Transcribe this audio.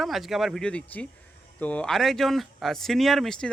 আজকে আবার ভিডিও দিচ্ছি। তো আরেকজন সিনিয়র মিস্ত্রি।